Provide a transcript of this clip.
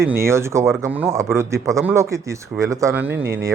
నియోజకవర్గంను అభివృద్ధి పదంలోకి తీసుకువెళతానని, నేను.